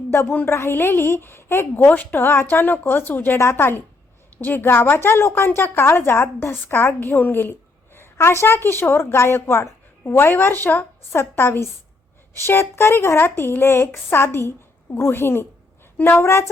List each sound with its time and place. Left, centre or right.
0.3 s a woman's voice: left
1.9 s a woman's voice: left